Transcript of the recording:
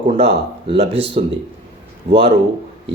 లభిస్తుంది. వారు.